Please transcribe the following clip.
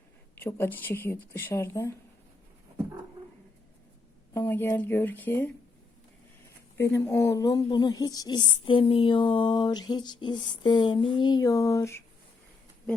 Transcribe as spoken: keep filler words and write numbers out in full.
Çok acı çekiyordu dışarıda. Ama gel gör ki benim oğlum bunu hiç istemiyor. Hiç istemiyor.